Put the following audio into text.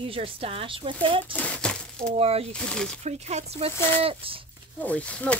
Use your stash with it, or you could use pre-cuts with it. Holy smoke.